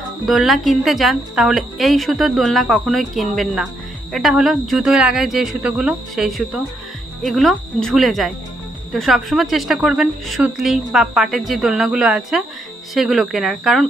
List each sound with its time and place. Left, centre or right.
0.3 s a woman's voice: centre